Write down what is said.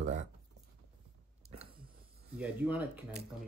That. Yeah, do you want to, let me.